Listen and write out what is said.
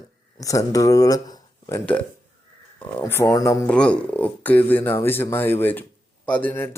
സെൻറ്ററുകൾ, മറ്റേ phone number ഒക്കെ ഇതിനാവശ്യമായി വരും. 18.